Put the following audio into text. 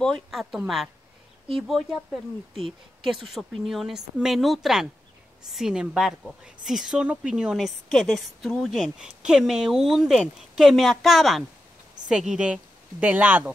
Voy a tomar y voy a permitir que sus opiniones me nutran. Sin embargo, si son opiniones que destruyen, que me hunden, que me acaban, seguiré de lado.